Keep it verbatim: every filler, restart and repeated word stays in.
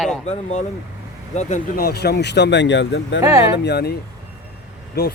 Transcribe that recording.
Bak benim malım zaten dün akşam Muş'tan ben geldim. Benim He. malım yani.